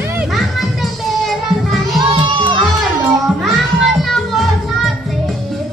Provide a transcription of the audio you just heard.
Mangan tempe rasane kaya mangan lawuh sate.